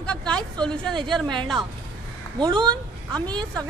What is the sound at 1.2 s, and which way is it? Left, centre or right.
Speech, centre.